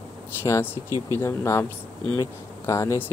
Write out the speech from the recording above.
86 की फिल्म नाम में गाने से।